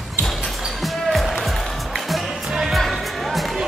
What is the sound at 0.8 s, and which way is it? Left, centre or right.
Music, centre.